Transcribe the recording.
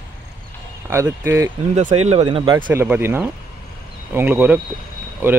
அதுக்கு இந்த சைடில் பார்த்தீங்கன்னா, பேக் சைடில் பார்த்தீங்கன்னா உங்களுக்கு ஒரு ஒரு